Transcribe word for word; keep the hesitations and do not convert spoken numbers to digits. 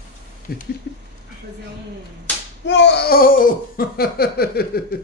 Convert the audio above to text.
Vou fazer um... Uou!